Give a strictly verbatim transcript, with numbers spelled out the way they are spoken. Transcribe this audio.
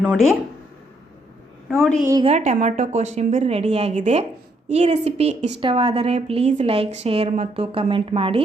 ನೋಡಿ. ನೋಡಿ, ಈಗ ಟೊಮೆಟೊ ಕೋಶಿಂಬೀರ್ ರೆಡಿಯಾಗಿದೆ. ಈ ರೆಸಿಪಿ ಇಷ್ಟವಾದರೆ please like, share ಮತ್ತು ಕಮೆಂಟ್ ಮಾಡಿ.